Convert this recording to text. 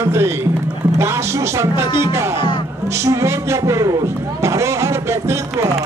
दासु सन्ततिका सुयोग्य पुरुष, धरोहर व्यक्तित्व।